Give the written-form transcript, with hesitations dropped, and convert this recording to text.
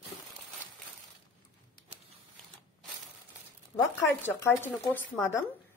Va qaychi, qaychini ko'rsatmadim.